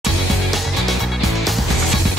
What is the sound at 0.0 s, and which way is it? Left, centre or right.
Music, centre.